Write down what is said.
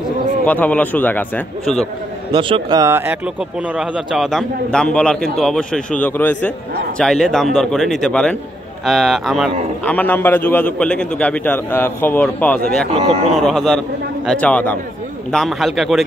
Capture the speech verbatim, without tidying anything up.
কথা বলার সুযোগ আছে, সুযোগ। দর্শক, এক লক্ষ পনেরো হাজার চাওয়া দাম, দাম বলার কিন্তু অবশ্যই সুযোগ রয়েছে, চাইলে দাম দর করে নিতে পারেন। আমার আমার নাম্বারে যোগাযোগ করলে কিন্তু গাভীটার খবর পাওয়া যাবে। এক লক্ষ পনেরো হাজার চাওয়া দাম, দাম হালকা করে।